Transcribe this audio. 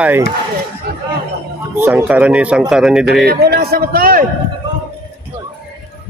Sangka ra ni diri. Bola sa batoy.